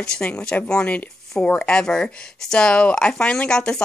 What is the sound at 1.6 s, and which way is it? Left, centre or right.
Speech, centre.